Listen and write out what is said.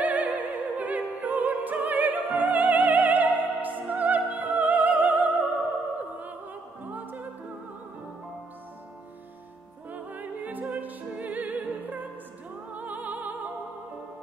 When noontide wakes anew the buttercups, the little children's dance.